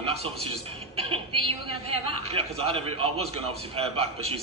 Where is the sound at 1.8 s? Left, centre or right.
Right.